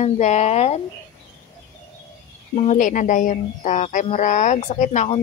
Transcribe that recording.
And then, manguli na dayon ta. Kay murag sakit na akong.